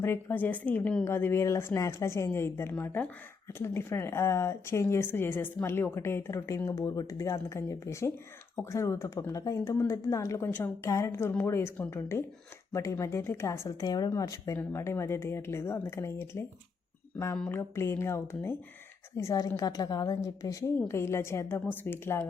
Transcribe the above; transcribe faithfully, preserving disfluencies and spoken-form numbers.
Breakfast చేస్తే evening అది వేరేలా స్నాక్స్లా చేంజ్ అయ్యిద్ది అనమాట. అట్లా డిఫరెంట్ చేంజ్ చేస్తూ చేసేస్తే మళ్ళీ ఒకటే అయితే రొటీన్గా బోర్ కొట్టిద్ది, అందుకని చెప్పేసి ఒకసారి ఊతప్పం లాగా. ఇంతకుముందు అయితే దాంట్లో కొంచెం క్యారెట్ తురుము కూడా వేసుకుంటుంటే, బట్ ఈ మధ్య అయితే అసలు తేవడం మర్చిపోయాను అనమాట. ఈ మధ్య తేయట్లేదు, అందుకని వేయట్లే, మామూలుగా ప్లెయిన్గా అవుతున్నాయి. సో ఈసారి ఇంకా అట్లా కాదని చెప్పేసి ఇంకా ఇలా చేద్దాము స్వీట్ లాగా.